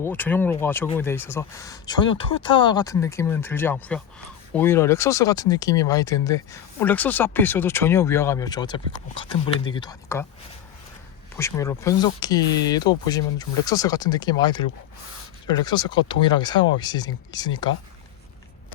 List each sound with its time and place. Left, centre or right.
0.0 s speech: centre
11.3 s speech: centre